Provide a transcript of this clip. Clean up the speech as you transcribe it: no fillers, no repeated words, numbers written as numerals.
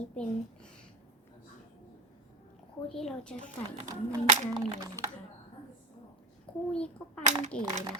เป็น คู่ที่เราจะใส่ง่ายๆเลยนะคะ คู่นี้ก็ปังเก๋นะ